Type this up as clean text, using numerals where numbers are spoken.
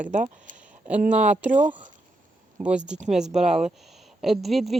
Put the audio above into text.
Да? На трьох, бо з дітьми збирали, 2200.